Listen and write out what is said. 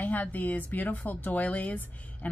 I had these beautiful doilies, and